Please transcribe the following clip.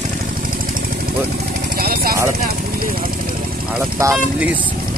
48।